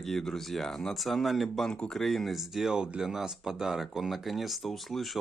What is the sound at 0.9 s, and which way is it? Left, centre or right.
Speech, centre.